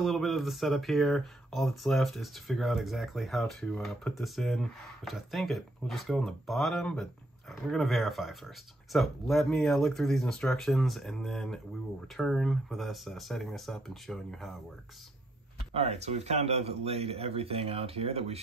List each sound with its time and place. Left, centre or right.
0.0 s speech: centre
15.7 s a man's voice: centre